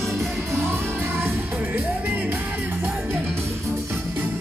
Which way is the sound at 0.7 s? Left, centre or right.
Right.